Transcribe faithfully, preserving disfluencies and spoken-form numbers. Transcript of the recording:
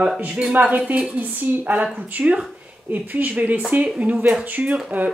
Je vais m'arrêter ici à la couture et puis je vais laisser une ouverture.